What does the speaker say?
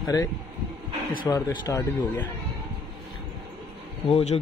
अरे इस बार तो स्टार्ट भी हो गया। वो जो।